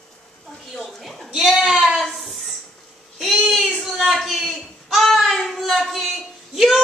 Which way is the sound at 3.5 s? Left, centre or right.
Centre.